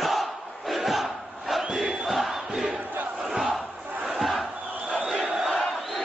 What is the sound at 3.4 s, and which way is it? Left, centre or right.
Crowd, right.